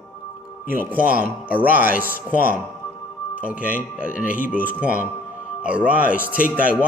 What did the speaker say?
You know, Quam, arise, Quam. Okay, in the Hebrew is Quam. Arise, take thy